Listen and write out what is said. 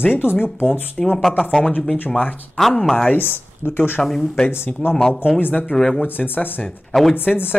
200 mil pontos em uma plataforma de benchmark a mais do que o Xiaomi Mi Pad 5 normal com o Snapdragon 860. É o 860.